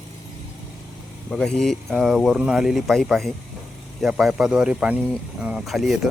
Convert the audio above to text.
बघा, ही वरून आलेली पाईप आहे. या पाईपाद्वारे पाणी खाली येतं.